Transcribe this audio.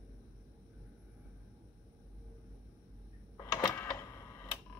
(no speech)